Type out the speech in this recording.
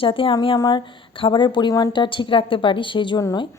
যাতে আমি আমার খাবারের পরিমাণটা ঠিক রাখতে পারি সেই জন্যই।